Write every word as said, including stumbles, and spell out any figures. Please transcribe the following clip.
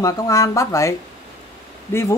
Mà công an bắt vậy? Đi Vũ.